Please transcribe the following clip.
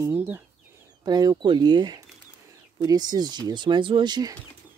Ainda para eu colher por esses dias. Mas hoje